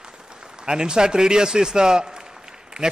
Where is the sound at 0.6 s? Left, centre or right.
Right.